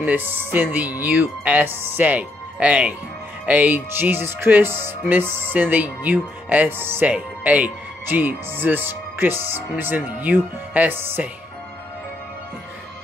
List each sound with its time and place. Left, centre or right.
0.0 s speech: right